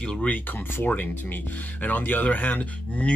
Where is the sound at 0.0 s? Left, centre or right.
Centre.